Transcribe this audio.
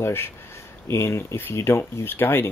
In if you don't use guiding.